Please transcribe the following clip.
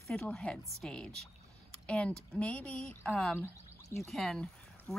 Fiddlehead stage. And maybe you can